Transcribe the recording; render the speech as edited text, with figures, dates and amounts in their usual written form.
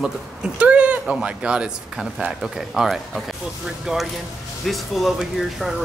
About the thrift. Oh my god, it's kind of packed. Okay, all right, okay. Full thrift guardian. This fool over here is trying to.